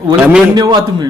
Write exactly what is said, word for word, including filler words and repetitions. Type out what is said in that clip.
बोले, धन्यवाद तुम्ही.